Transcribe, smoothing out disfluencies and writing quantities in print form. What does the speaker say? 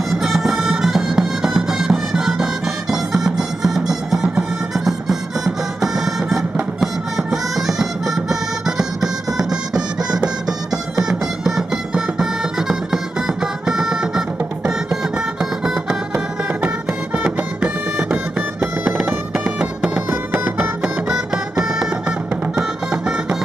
(no speech)